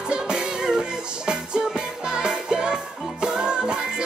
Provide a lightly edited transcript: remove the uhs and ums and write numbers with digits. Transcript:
To be rich, to be my girl. You don't have to.